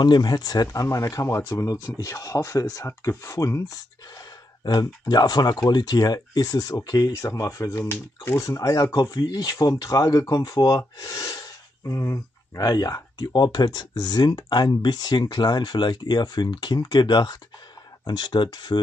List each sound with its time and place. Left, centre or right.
0.0 s speech: left
0.8 s speech: left
2.8 s speech: left
3.2 s speech: left
4.6 s speech: left
11.0 s gasp: left
12.6 s speech: left
13.3 s speech: left